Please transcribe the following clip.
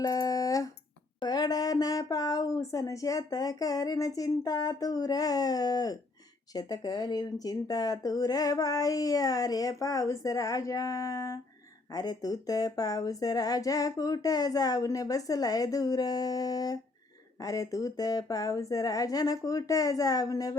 पडन पाऊसन शेत करीन चिंता तूर, शेत करीन चिंता तूर बाई. अरे पाऊस राजा, अरे तू तर पाऊस राजा कुठं जाऊन बसलाय दूर. अरे तू तर पाऊस राजा न कुठं जाऊन.